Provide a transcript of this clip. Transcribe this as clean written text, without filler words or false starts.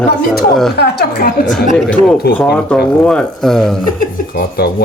รอบนี้ถูกค่ะเจ้าค่ะ เลขธูปขอต่องวด เออ ขอต่องวด